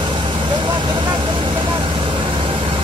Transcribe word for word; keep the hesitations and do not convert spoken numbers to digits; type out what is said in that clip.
Ganun lang, ganun lang, ganun lang.